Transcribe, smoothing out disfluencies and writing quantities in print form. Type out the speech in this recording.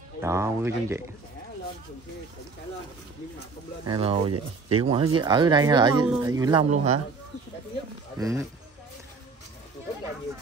Đó quý cô chú anh chị. Hello chị. Chị cũng ở đây hay là ở Vĩnh Long luôn hả? Ừ.